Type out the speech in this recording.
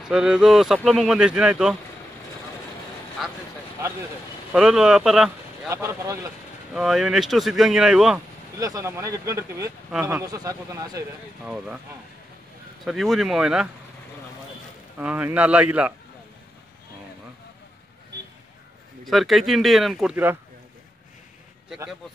Sir, ಇದು ಸಪ್ಲಮ್ಗೆ ಬಂದು ಎಷ್ಟು ದಿನ ಆಯಿತು? 6 ದಿವಸ. ಪರವಾಗಿಲ್ಲ ವ್ಯಾಪಾರ? ವ್ಯಾಪಾರ ಪರವಾಗಿಲ್ಲ. ಇವನ್ ಎಷ್ಟು ಸಿದ್ಧಗಂಗಿನ ಇವು? ಇಲ್ಲ ಸರ್, ನಮ್ಮ ಮನೆಗೆ ಇಟ್ಕೊಂಡಿರ್ತೀವಿ, ಒಂದು ವರ್ಷ ಸಾಕ್ಬೇಕನ್ನೋ ಆಸೆ ಇದೆ. ಹೌದಾ ಸರ್? ಇವು ನಿಮ್ಮವೇನಾ? ಹಾಂ, ಇನ್ನೂ ಅಲ್ಲಾಗಿಲ್ಲ. ಹೌದಾ ಸರ್? ಕೈ ತಿಂಡಿ ಏನೇನು ಕೊಡ್ತೀರಾ? ಚಕ್ಕೆ.